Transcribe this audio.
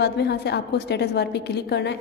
बाद में यहाँ से आपको स्टेटस बार पे क्लिक करना है।